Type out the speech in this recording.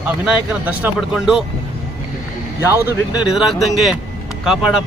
ಆ ವಿನಾಯಕನ ದರ್ಶನ ಪಡ್ಕೊಂಡು ಯಾವುದು ವಿಘ್ನಗಳು ಎದುರಾಗ್ದಂಗೆ ಕಾಪಾಡಪ್ಪ.